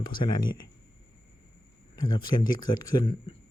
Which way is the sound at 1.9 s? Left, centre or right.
Centre.